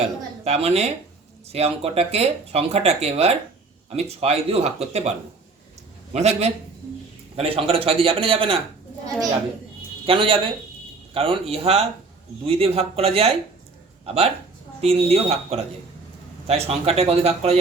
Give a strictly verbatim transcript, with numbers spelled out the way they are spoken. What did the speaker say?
তার মানে সে অঙ্কটাকে, সংখ্যাটাকে এবার আমি ছয় দিয়েও ভাগ করতে পারবো। মনে থাকবে? তাহলে সংখ্যাটা ছয় দিয়ে যাবে না যাবে না? যাবে। কেন যাবে? কারণ ইহা দুই দিয়ে ভাগ করা যায়, আবার তিন দিয়েও ভাগ করা যায়। তাই সংখ্যাটা কত ভাগ করা যায়?